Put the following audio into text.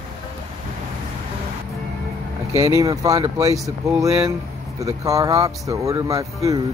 I can't even find a place to pull in for the Carhops to order my food.